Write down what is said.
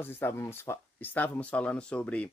Nós estávamos falando sobre